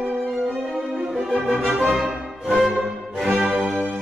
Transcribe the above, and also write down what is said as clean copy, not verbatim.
(no speech)